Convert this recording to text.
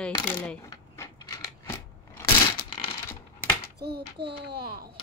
เลยเทเลย เจ๊เจ๊